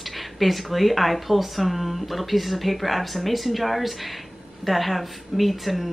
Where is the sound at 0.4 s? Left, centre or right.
Centre.